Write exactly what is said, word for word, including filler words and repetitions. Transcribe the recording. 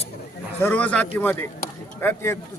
सर्व जातीमध्ये त्यात एक.